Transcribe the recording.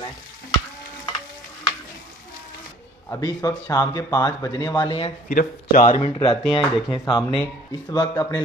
अभी इस वक्त शाम के 5 बजने वाले हैं, सिर्फ 4 मिनट रहते हैं। देखें सामने इस वक्त अपने।